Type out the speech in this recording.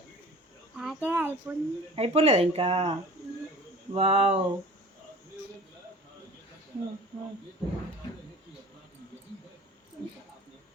అదే అయిపోయింది. అయిపోలేదా ఇంకా? వావ్.